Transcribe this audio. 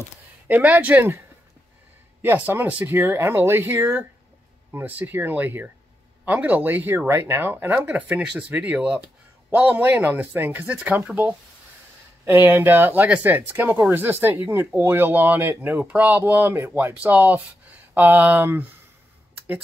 Imagine, yes, I'm going to sit here and I'm going to lay here. I'm going to sit here and lay here. I'm going to lay here right now, and I'm going to finish this video up while I'm laying on this thing because it's comfortable. And like I said, it's chemical resistant. You can get oil on it, no problem. It wipes off. It's